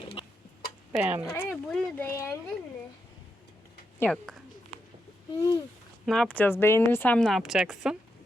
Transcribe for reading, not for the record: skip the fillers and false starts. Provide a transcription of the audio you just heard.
Beğenmedim. Anne, bunu beğendin mi? Yok. Ne yapacağız? Beğenirsem ne yapacaksın?